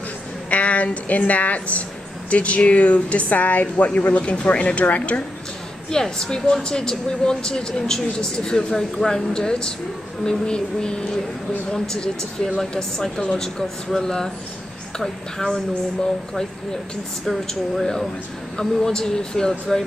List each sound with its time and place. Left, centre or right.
0.5 s a woman's voice: left
5.9 s speech: centre
18.6 s speech: centre